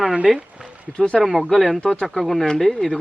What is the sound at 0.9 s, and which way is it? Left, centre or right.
Speech, centre.